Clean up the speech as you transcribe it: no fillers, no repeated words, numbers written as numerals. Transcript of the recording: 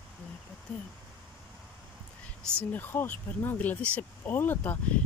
Βλέπετε. Συνεχώς περνάνε, δηλαδή σε όλα τα